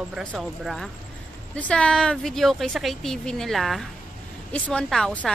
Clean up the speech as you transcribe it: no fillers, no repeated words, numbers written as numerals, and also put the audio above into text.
Sobra-sobra. Doon sa video kay sa KTV nila is 1,000.